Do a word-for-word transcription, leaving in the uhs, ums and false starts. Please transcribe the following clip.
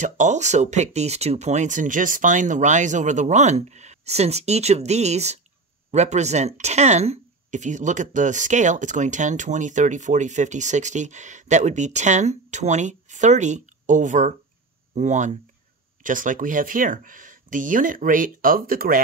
To also pick these two points and just find the rise over the run, since each of these represent ten, if you look at the scale, it's going ten, twenty, thirty, forty, fifty, sixty. That would be ten, twenty, thirty over one, just like we have here. The unit rate of the graph.